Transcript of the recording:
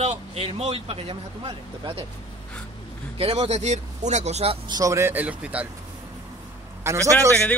El móvil para que llames a tu madre. Espérate. Queremos decir una cosa sobre el hospital. A nosotros. Espérate, que digo.